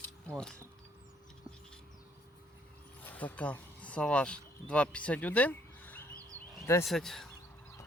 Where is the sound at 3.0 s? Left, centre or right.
Left.